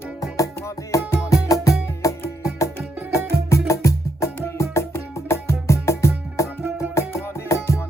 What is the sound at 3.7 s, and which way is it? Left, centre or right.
Music, left.